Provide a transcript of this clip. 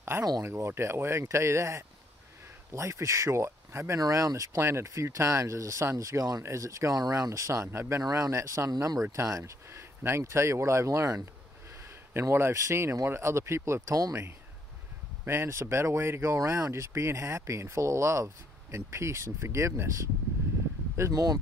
I don't want to go out that way, I can tell you that. Life is short. I've been around this planet a few times as the sun's gone, as it's gone around the sun. I've been around that sun a number of times, and I can tell you what I've learned and what I've seen and what other people have told me. Man, it's a better way to go around, just being happy and full of love and peace and forgiveness. There's more